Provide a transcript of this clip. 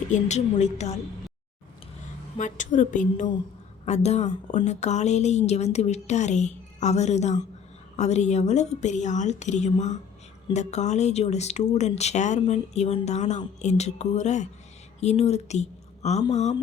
என்று முழித்தாள். மற்றொரு பெண்ணோ, அதான் உன்னை காலையில் இங்கே வந்து விட்டாரே அவரு தான். அவர் எவ்வளவு பெரிய ஆள் தெரியுமா? இந்த காலேஜோட ஸ்டூடெண்ட் சேர்மன் இவன் தானாம் என்று கூற, இன்னொருத்தி ஆமாம்.